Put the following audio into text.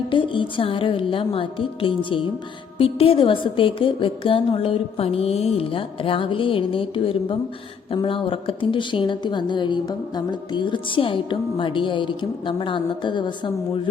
ഈ ചാരമെല്ലാം മാറ്റി ക്ലീൻ ചെയ്യും. പിറ്റേ ദിവസത്തേക്ക് വെക്കുക എന്നുള്ള ഒരു പണിയേ ഇല്ല. രാവിലെ എഴുന്നേറ്റ് വരുമ്പം നമ്മൾ ആ ഉറക്കത്തിന്റെ ക്ഷീണത്തിൽ വന്നു കഴിയുമ്പം നമ്മൾ തീർച്ചയായിട്ടും മടിയായിരിക്കും. നമ്മുടെ അന്നത്തെ ദിവസം മുഴുവൻ.